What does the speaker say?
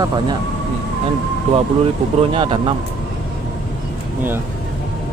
Banyak nih, kan 20.000 Pro nya ada 6. Iya.